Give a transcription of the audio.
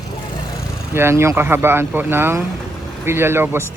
Yan yung kahabaan po ng Villalobos.